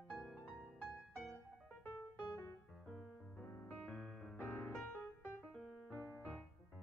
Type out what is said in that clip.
(no speech)